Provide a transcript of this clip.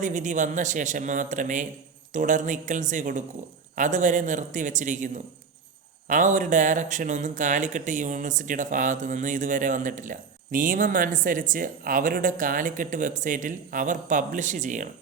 വിധി വന്ന ശേഷം മാത്രമേ തുടർന്ന് ഇക്വലൻസി കൊടുക്കൂ. അതുവരെ നിർത്തി വച്ചിരിക്കുന്നു. ആ ഒരു ഡയറക്ഷനൊന്നും കാലിക്കറ്റ് യൂണിവേഴ്സിറ്റിയുടെ ഭാഗത്തു നിന്ന് ഇതുവരെ വന്നിട്ടില്ല. നിയമം അനുസരിച്ച് അവരുടെ കാലിക്കറ്റ് വെബ്സൈറ്റിൽ അവർ പബ്ലിഷ് ചെയ്യണം.